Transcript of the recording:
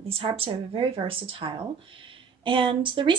These harps are very versatile, and the reason